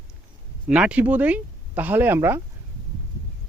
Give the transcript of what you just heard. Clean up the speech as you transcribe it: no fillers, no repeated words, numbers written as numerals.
Nativo দেই তাহলে আমরা